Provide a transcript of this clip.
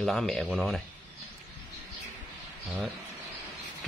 Lá mẹ của nó này. Đấy.